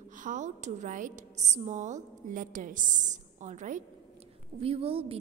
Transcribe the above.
How to write small letters. Alright, we will be